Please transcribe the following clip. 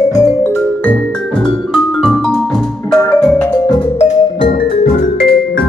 (no speech)